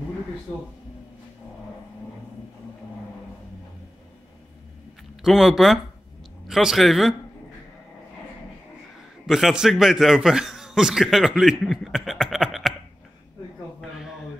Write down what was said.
Moeilijk is dat. Kom opa. Gas geven. Dat gaat een stuk beter, opa, als Carolien. Ik kan het helemaal niet.